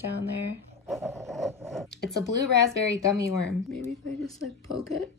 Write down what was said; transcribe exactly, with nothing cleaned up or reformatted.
Down there. It's a blue raspberry gummy worm. Maybe if I just like poke it.